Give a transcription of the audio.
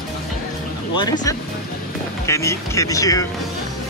What is it? Can you?